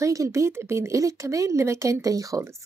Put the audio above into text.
البيت بينقلك كمان لمكان تاني خالص.